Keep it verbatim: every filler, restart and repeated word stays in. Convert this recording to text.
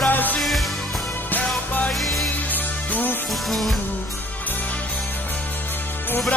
Brasil é o país do futuro. O